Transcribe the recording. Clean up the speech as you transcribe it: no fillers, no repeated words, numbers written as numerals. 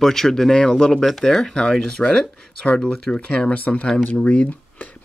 Butchered the name a little bit there. Now I just read it. It's hard to look through a camera sometimes and read.